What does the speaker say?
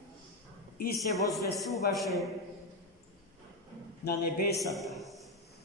и се вознесуваше на небесата.